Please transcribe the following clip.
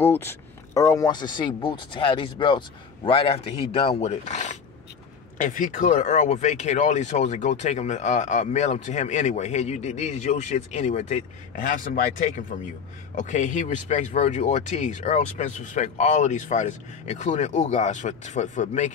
Boots, Earl wants to see Boots have these belts right after he done with it. If he could, Earl would vacate all these hoes and go take them to mail them to him anyway. Here, you these your shits anyway. Take and have somebody take them from you. Okay, he respects Vergil Ortiz. Errol Spence respects all of these fighters, including Ugas, for making.